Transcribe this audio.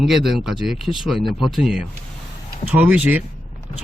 안개등까지 킬 수가 있는 버튼이에요. 접이식.